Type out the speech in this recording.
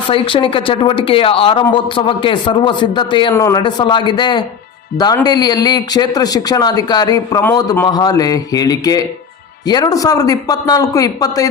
ಶೈಕ್ಷಣಿಕ ಚಟುವಟಿಕೆಯ ಆರಂಭೋತ್ಸವಕ್ಕೆ ಸರ್ವ ಸಿದ್ಧತೆಯನ್ನು ನಡೆಸಲಾಗಿದೆ. ದಾಂಡೇಲಿಯಲ್ಲಿ ಕ್ಷೇತ್ರ ಶಿಕ್ಷಣಾಧಿಕಾರಿ ಪ್ರಮೋದ್ ಮಹಾಲೆ ಹೇಳಿಕೆ. 2024-25.